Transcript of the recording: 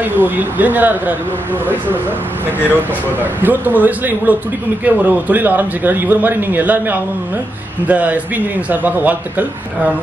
இவர் ஒரு இளைஞராக இருக்கிறார். இவர் உங்களோட வயசு எவ்வளோ சார்? எனக்கு 29. 29 வயசுல இவ்வளோ துடிப்பு மிக்க ஒரு தொழில் ஆரம்பிச்சிருக்கிறார். இவர் மாதிரி நீங்கள் எல்லாருமே ஆகணும்னு இந்த எஸ்பி இன்ஜினியரிங் சார்பாக வாழ்த்துக்கள்.